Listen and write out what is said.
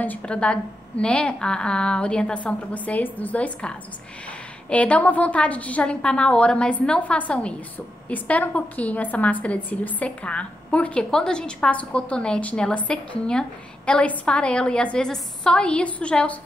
Para dar, né, a orientação para vocês dos dois casos. Dá uma vontade de já limpar na hora, mas não façam isso. Espera um pouquinho essa máscara de cílio secar, porque quando a gente passa o cotonete nela sequinha, ela esfarela e às vezes só isso já é o